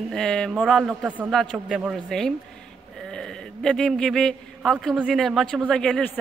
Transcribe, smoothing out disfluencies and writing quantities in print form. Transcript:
Moral noktasında çok demoralizeyim. Dediğim gibi halkımız yine maçımıza gelirse.